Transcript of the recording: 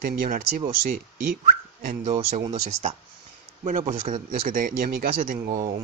¿Te envía un archivo? Sí, y en 2 segundos está. Bueno, pues yo en mi caso tengo.